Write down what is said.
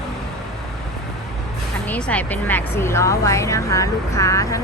คันนี้ใส่เป็นแม็ก4ล้อไว้นะคะ ลูกค้าท่าน